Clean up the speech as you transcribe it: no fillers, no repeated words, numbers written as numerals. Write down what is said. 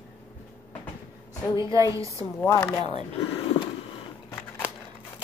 So we gotta use some watermelon.